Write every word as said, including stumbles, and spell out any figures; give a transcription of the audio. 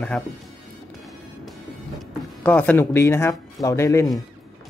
นะครับ ก็สนุกดีนะครับ เราได้เล่น